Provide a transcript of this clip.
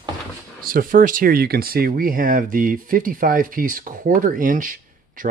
So first here you can see we have the 55-piece quarter-inch dry